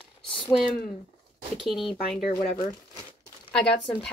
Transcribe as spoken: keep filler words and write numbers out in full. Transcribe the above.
swim bikini binder, whatever. I got some